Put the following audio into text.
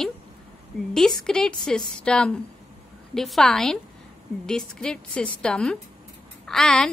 Discrete system. Define discrete system and